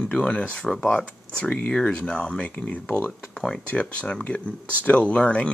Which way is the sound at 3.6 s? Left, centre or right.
Left.